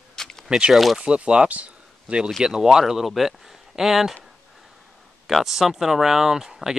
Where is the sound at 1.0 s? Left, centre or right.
Right.